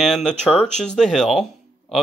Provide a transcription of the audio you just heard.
And the church is the hill.